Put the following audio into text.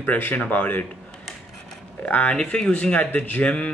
Impression about it. And if you're using at the gym,